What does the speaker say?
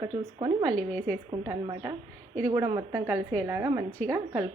చూసుకొని మళ్ళీ వేసేసుకుంటాను అనమాట. ఇది కూడా మొత్తం కలిసేలాగా మంచిగా కలుపు.